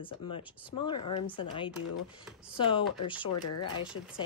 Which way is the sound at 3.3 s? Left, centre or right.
Left.